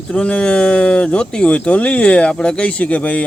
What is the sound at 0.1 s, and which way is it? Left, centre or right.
Speech, left.